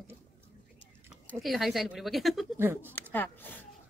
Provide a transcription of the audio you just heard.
Okay, यो high side भुल्यो कि।